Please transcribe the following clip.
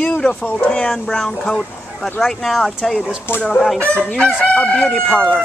Beautiful tan brown coat, but right now I tell you, this poor little guy could use a beauty parlor.